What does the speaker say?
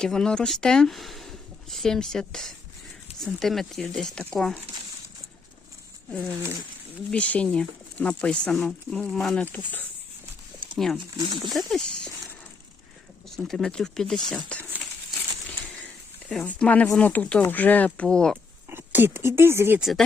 Воно росте 70 сантиметрів десь тако, більше ні написано. Ну, в мене тут ні, буде десь сантиметрів 50. В мене воно тут вже по. Кіт, іди звідси, дай.